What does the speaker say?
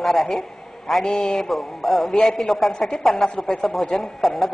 आहे आणि VIP लोकांसाठी 50 रुपयाचं भोजन करणं.